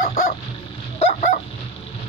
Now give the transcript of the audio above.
(no speech)